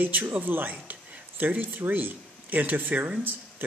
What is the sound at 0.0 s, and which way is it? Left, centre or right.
Speech, right.